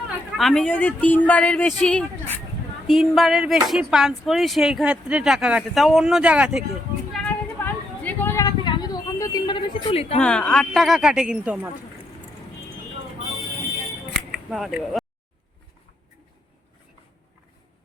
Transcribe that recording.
আমি যদি তিনবারের বেশি পাঞ্চ করি, সেই ক্ষেত্রে টাকা কাটে, তাও অন্য জায়গা থেকে। যে কোনো জায়গা থেকে। আমি তো ওখান থেকে তিনবারের বেশি তুলি। হ্যাঁ, 8 টাকা কাটে কিন্তু আমার। বাবা রে বাবা।